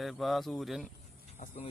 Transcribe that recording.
ഇപ്പൊ സൂര്യൻ.